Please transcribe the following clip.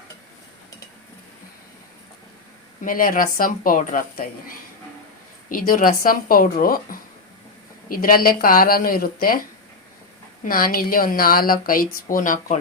ಆಮೇಲೆ ರಸಂ ಪೌಡ್ರ್ ಹಾಕ್ತಾಯಿದ್ದೀನಿ. ಇದು ರಸಂ ಪೌಡ್ರು, ಇದರಲ್ಲೇ ಖಾರನೂ ಇರುತ್ತೆ. ನಾನಿಲ್ಲಿ ಒಂದು 4-5 ಸ್ಪೂನ್.